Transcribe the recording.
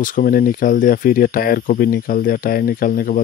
उसको मैंने निकाल दिया। फिर ये टायर को भी निकाल दिया। टायर निकालने के बाद।